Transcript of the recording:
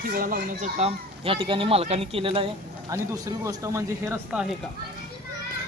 ठिगळा लावण्याचं काम या ठिकाणी मालकांनी केलेलं आहे. आणि दुसरी गोष्ट म्हणजे हे रस्ता आहे का?